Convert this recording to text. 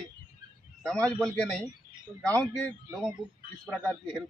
समाज बोल के नहीं तो गांव के लोगों को किस प्रकार की हेल्प।